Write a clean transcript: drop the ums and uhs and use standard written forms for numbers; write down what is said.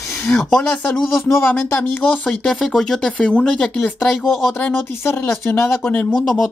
Hola, saludos nuevamente amigos, soy Tefe Coyote F1 y aquí les traigo otra noticia relacionada con el mundo.